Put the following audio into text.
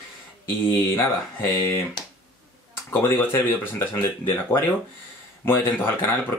Y nada, como digo, este es el video presentación del acuario. Muy atentos al canal porque